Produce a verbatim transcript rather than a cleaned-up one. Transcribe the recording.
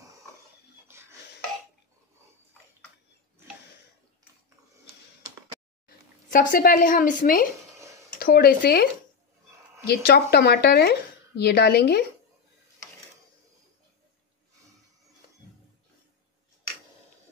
सबसे पहले हम इसमें थोड़े से ये चॉप टमाटर हैं ये डालेंगे।